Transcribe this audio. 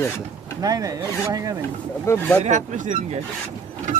नहीं नहीं, ये घुमाएगा नहीं। अबे मेरे हाथ में स्टीयरिंग है।